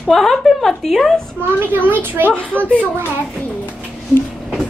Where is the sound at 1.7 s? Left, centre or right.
Right.